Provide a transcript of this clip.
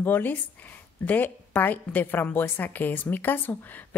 Bolis de pie de frambuesa, que es mi caso.